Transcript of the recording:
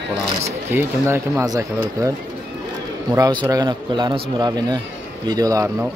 Qolamiz. Keyin kimdan kim, aziz akalar, ukalar, murabiy so'ragan ukalarimiz murabbiyni videolarini.